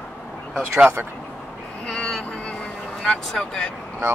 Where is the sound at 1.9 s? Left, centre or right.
Centre.